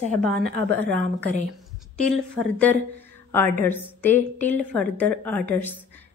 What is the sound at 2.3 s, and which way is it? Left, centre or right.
A woman's voice, centre.